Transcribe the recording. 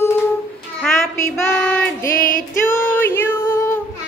Happy birthday to you.